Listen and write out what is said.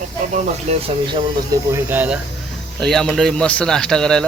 पप्पा पण बसले, समीक्षा पण बसले पोहे खायला. तर या मंडळी मस्त नाश्ता करायला.